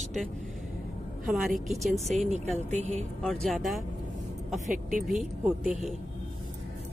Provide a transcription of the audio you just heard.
हमारे किचन से निकलते हैं और ज़्यादा इफेक्टिव भी होते हैं।